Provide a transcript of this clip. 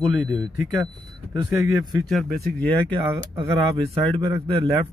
ही नहीं हुई, ठीक है। तो इसका ये फीचर बेसिक ये है कि अगर आप इस साइड में रखते हैं लेफ्ट।